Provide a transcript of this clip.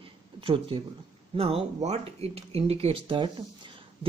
truth table. Now what it indicates that